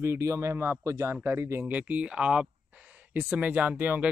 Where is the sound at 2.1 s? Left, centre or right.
Centre.